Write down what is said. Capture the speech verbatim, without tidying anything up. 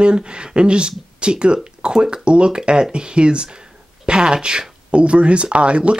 In and just take a quick look at his patch over his eye. Look.